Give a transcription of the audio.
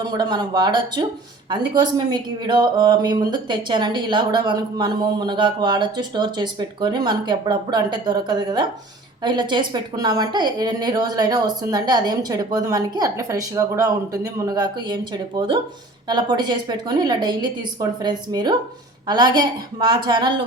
కూడా మనం వాడచ్చు. అందుకోసమే మీకు ఈ వీడియో మీ ముందుకు తెచ్చానండి. ఇలా కూడా మనము మునగాకు వాడచ్చు, స్టోర్ చేసి పెట్టుకొని మనకి ఎప్పుడప్పుడు అంటే దొరకదు కదా, ఇలా చేసి పెట్టుకున్నామంటే ఎన్ని రోజులైనా వస్తుందండి, అదేం చెడిపోదు మనకి, అట్లే ఫ్రెష్గా కూడా ఉంటుంది మునగాకు, ఏం చెడిపోదు. అలా పొడి చేసి పెట్టుకొని ఇలా డైలీ తీసుకోండి ఫ్రెండ్స్ మీరు. అలాగే మా ఛానల్.